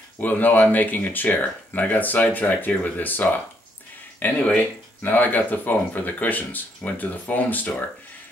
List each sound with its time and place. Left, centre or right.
0.2 s speech: left